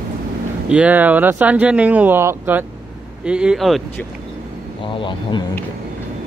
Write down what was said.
耶，我的3005跟1129，我要往后面一点。